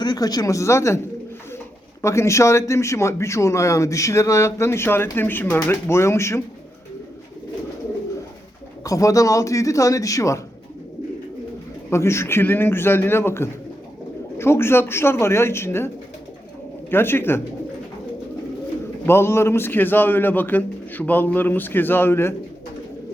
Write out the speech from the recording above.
Kaçırması zaten. Bakın işaretlemişim birçoğunun ayağını. Dişilerin ayaklarını işaretlemişim ben. Boyamışım. Kafadan 6-7 tane dişi var. Bakın şu kirlinin güzelliğine bakın. Çok güzel kuşlar var ya içinde. Gerçekten. Ballılarımız keza öyle bakın. Şu ballılarımız keza öyle.